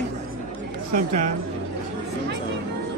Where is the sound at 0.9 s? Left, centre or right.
Right.